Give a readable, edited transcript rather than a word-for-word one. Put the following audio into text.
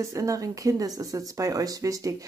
Des inneren Kindes ist jetzt bei euch wichtig.